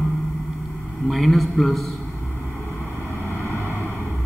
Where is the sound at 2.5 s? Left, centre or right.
Left.